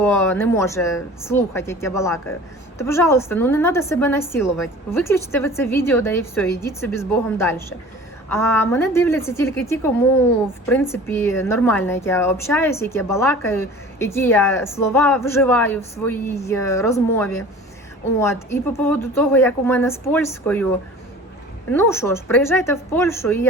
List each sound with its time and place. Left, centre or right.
0.0 s a woman's voice: centre
21.7 s a woman's voice: centre